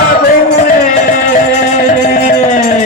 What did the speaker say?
গৌরে।